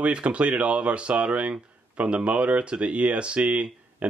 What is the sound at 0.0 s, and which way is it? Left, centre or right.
Speech, right.